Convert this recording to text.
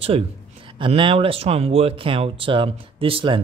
2. And now let's try and work out this length.